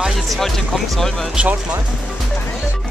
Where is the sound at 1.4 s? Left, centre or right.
Right.